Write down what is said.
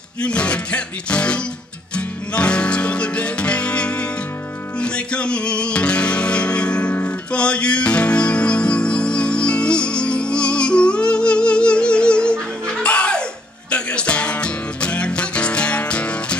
You know it can't be true, not until the day they come looking for you. The Gestapo's back, the Gestapo's.